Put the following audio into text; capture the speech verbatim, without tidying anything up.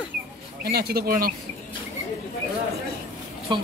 না, জুতো পরে নাও।